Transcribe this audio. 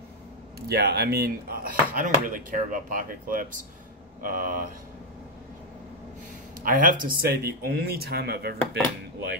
Yeah, I mean, I don't really care about pocket clips. I have to say the only time I've ever been like